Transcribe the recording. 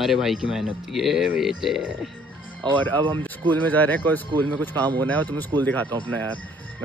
हमारे भाई की मेहनत ये बेटे। और अब हम स्कूल में जा रहे हैं, कोई स्कूल में कुछ काम होना है और तुम्हें स्कूल दिखाता हूँ अपना यार।